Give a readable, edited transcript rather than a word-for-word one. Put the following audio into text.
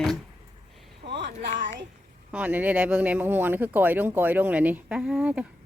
ฮ้อนหลาย ฮ้อนนี่ได้เบิ่งในมะม่วงนี่คือก่อยลงก่อยลงเลยนี่ป้าจ้ะ